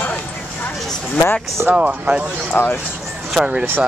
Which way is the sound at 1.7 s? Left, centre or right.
Right.